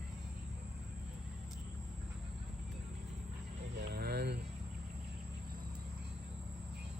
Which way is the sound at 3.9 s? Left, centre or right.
Right.